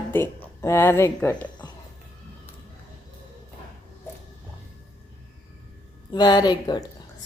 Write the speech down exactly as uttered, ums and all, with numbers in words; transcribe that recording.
అది very good, very good.